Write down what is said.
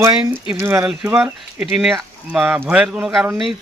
ইফিমেরাল fever, এটি নিয়ে ভয়ের কোনো কারণ নেই।